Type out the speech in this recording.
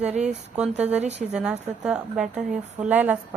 कोणतं जरी सीझन असलं तर बॅटर हे फुलायलाच पाहिजे.